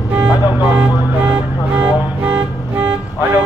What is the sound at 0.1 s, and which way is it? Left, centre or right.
Music, centre.